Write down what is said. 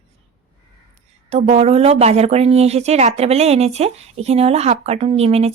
তো বড় হলো বাজার করে নিয়ে এসেছে, রাত্রেবেলায় এনেছে। এখানে হলো হাফ কার্টুন ডিম এনেছে।